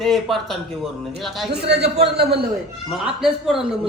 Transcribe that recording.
ते पडतान की वरून हिला काय दुसऱ्याच्या पोरांना म्हणलं होय, आपल्याच पोरांना म्हणलं.